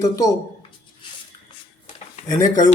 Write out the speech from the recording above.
હતો. એને કહ્યું.